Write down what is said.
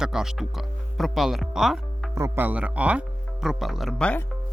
Така штука. Пропелер А, пропелер А, пропелер Б.